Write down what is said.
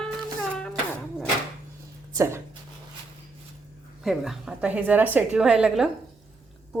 गरम गरम गरम. चला, हे बघा, आता हे जरा सेटल व्हायला लागलं.